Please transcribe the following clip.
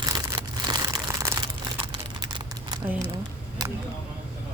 Ayan oh.